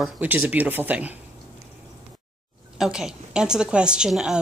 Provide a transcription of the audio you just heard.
Which is a beautiful thing. Okay, answer the question of